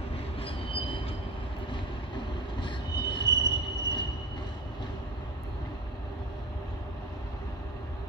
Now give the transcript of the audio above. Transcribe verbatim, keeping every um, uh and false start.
(no speech)